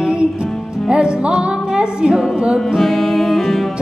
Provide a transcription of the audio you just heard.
As long as you'll agree.